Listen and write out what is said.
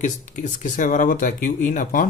किसके बराबर होता है, Q in upon.